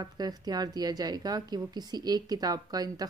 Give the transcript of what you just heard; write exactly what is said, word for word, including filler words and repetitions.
का इख्तियार दिया जाएगा कि वो किसी एक किताब का।